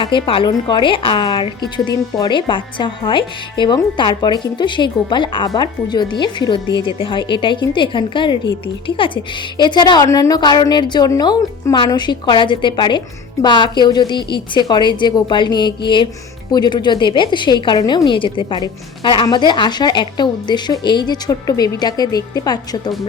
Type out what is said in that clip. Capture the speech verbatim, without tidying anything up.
তাকে পালন করে আর কিছুদিন পরে বাচ্চা হয় এবং তারপরে কিন্তু সেই গোপাল আবার পুজো দিয়ে ফেরত দিয়ে যেতে হয়। এটাই কিন্তু এখানকার রীতি, ঠিক আছে। এছাড়া অন্যান্য কারণের জন্য মানসিক করা যেতে পারে, বা কেউ যদি ইচ্ছে করে যে গোপাল নিয়ে গিয়ে পুজো টুজো দেবে, তো সেই কারণেও নিয়ে যেতে পারে। আর আমাদের আসার একটা উদ্দেশ্য এই যে ছোট্ট বেবিটাকে দেখতে পাচ্ছ তোমরা।